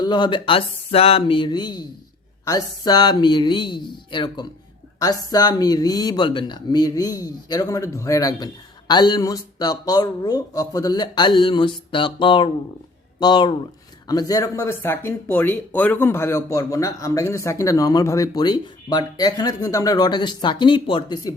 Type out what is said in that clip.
হবে আসামিরি, আসামিরি, এরকম। আসামিরি বলবেন না, মিরি, এরকম একটু ধরে রাখবেন। আল মুস্তাকরু, অক্ফ ধরলে আল মুস্তাকর, কর। আমরা যেরকমভাবে সাকিন পড়ি ওইরকমভাবেও পড়বো না, আমরা কিন্তু সাকিনটা নর্মালভাবে পড়ি, বাট এখানে কিন্তু আমরা রটাকে সাকিনই পড়তেছি।